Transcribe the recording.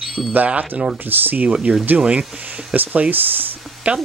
that in order to see what you're doing. This place got a